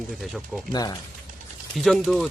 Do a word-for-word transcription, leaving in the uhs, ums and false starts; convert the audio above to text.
되셨고 네. 비전도.